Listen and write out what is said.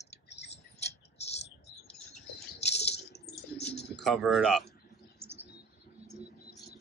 And cover it up.